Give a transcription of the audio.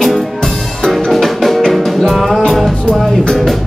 Last wife.